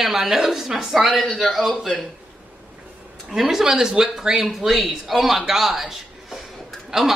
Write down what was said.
My nose, my sinuses are open. Give me some of this whipped cream, please. Oh my gosh. Oh my.